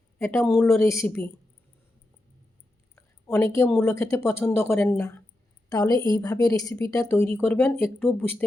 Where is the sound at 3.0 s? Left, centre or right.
Centre.